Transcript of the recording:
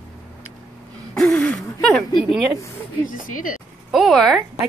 I'm eating it. You just eat it. Or I